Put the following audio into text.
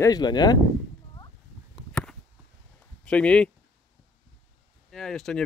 Nieźle, nie? Przyjmij. Nie, jeszcze nie.